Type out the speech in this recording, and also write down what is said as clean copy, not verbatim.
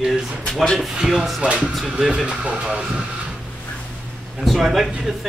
Is what it feels like to live in cohousing. And so I'd like you to think.